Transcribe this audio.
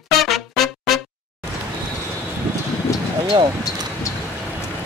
Ayo.